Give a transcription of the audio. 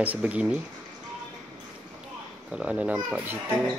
Sebegini. Kalau anda nampak di situ.